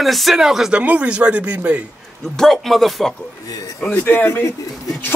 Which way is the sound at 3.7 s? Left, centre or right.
Left.